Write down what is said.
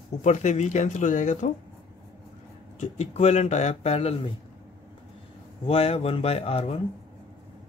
ऊपर से we cancel हो जाएगा, तो जो इक्विवेलेंट आया पैरेलल में वो आया 1 by R1।